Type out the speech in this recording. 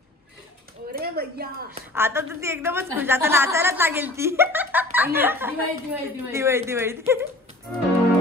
अरे भैया. आता तर ती एकदमच खुश, आता नाचायलाच लागेल ती. दिवाळी, दिवाळी, दिवाळी. दिवाळी, दिवाळी.